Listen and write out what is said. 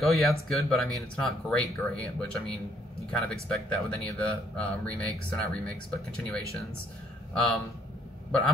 Oh yeah, it's good, but I mean, it's not great, great, which I mean, you kind of expect that with any of the remakes, or not remakes, but continuations. But I'm